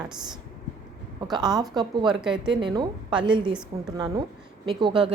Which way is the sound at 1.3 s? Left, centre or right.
Centre.